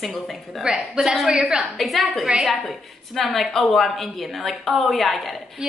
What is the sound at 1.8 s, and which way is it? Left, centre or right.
A woman's voice, centre.